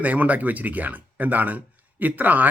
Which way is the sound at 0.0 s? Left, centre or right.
Right.